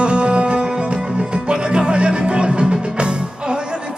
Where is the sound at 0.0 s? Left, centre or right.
Right.